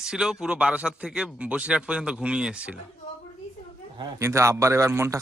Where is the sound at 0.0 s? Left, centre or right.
Centre.